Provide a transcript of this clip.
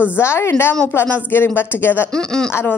Zari and Diamond Platnumz getting back together. I don't.